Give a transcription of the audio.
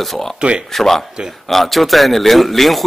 所，对，是吧？对，啊，就在那临。